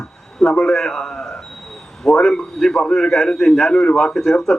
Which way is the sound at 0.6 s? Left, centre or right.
Centre.